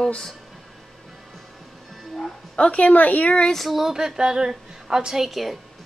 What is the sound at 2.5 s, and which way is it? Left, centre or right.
Speech, left.